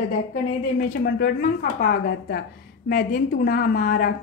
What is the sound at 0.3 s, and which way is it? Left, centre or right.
A woman's voice, left.